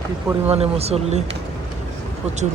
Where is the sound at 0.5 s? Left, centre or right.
Centre.